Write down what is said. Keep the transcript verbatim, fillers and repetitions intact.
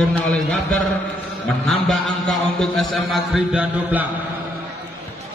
Oleh Water menambah angka untuk S M A Krida Doplang.